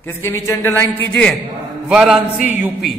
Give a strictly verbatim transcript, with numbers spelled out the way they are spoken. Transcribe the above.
किसके नीचे अंडरलाइन कीजिए? वाराणसी, यूपी।